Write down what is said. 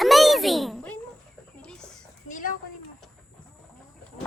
Amazing! Kunin mo. Bilis. Nilaw, kunin mo.